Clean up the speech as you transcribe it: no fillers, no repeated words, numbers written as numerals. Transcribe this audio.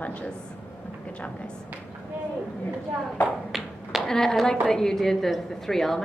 Punches. Good job, guys. Yay, good job. And I like that you did the three elements.